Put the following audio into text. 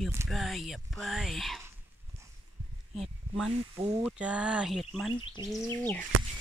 เหยียบไป เหยียบไป เห็ดมันปูจ้า เห็ดมันปู